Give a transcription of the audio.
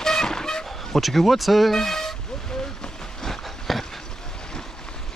Rutschige Wurzel.